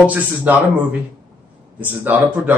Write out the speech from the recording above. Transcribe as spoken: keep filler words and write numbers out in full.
Folks, this is not a movie. This is not a production.